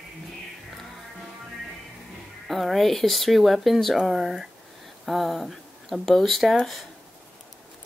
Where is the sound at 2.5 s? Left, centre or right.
Centre.